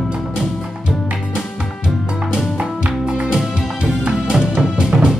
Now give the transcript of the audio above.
(no speech)